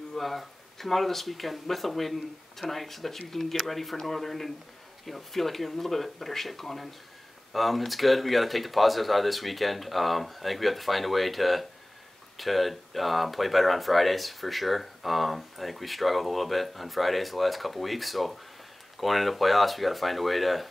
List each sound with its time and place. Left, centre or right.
0.1 s speech: centre